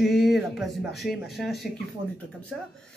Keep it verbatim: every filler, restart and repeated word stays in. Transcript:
La place du marché, machin, je sais qu'ils font des trucs comme ça.